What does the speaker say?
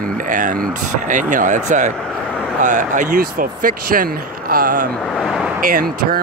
And you know, it's a useful fiction in terms.